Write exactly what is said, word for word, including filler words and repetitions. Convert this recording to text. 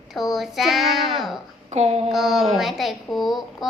โทเจ้า ก กอไม้ไต่คูก